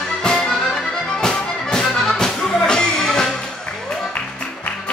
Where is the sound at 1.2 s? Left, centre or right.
Centre.